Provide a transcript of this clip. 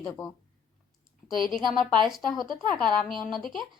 দেবো। তো এইদিকে আমার পায়েসটা হতে থাক, আর আমি অন্যদিকে।